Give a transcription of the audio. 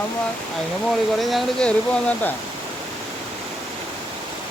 അതിന്റെ മുകളിൽ കൂടെ ഞങ്ങൾ കയറി പോന്നേട്ടാ.